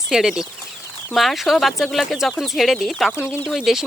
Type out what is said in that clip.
ছেড়ে দিই। মা সহ বাচ্চাগুলোকে যখন ছেড়ে দিই তখন কিন্তু ওই দেশি